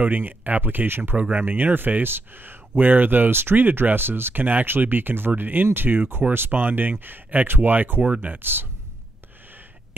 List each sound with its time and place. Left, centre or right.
0.0 s speech: right
8.0 s speech: right
8.4 s speech: right